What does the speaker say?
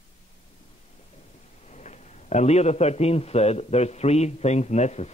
And Leo XIII said there's three things necessary.